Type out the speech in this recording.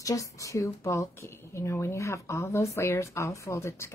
Just too bulky. You know, when you have all those layers all folded together.